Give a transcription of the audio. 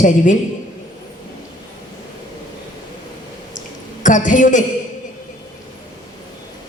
ചരിവിൽ കഥയുടെ.